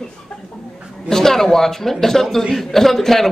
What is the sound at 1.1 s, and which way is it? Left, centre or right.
A man's voice, centre.